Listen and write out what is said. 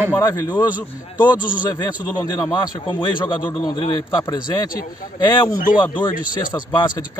Maravilhoso, todos os eventos do Londrina Master, como ex-jogador do Londrina, ele está presente, é um doador de cestas básicas, de